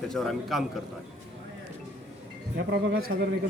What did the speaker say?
त्याच्यावर आम्ही काम करतो आहे. या प्रभागात साधारण.